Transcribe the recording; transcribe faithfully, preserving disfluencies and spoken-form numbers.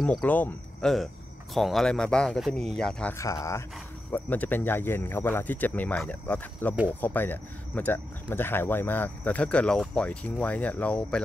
หมวกร่ม เออ ของอะไรมาบ้างก็จะมียาทาขา มันจะเป็นยาเย็นครับ เวลาที่เจ็บใหม่ๆเนี่ยเราเราโบกเข้าไปเนี่ย มันจะมันจะหายไวมาก แต่ถ้าเกิดเราปล่อยทิ้งไว้เนี่ย เราไป